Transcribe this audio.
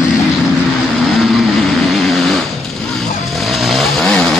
(no speech)